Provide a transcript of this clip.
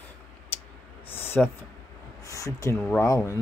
Seth freaking Rollins.